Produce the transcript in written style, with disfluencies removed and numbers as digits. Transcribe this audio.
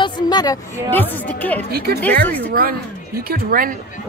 Doesn't matter. This is the kid. He could very run. He could run.